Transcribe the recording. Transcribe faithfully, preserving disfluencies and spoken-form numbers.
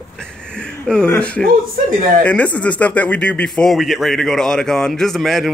Oh shit! Send me that. And this is the stuff that we do before we get ready to go to Otakon. Just imagine.